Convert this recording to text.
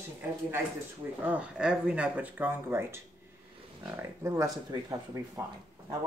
Every night this week. Oh, every night, but it's going great. All right, a little less than 3 cups will be fine. Now.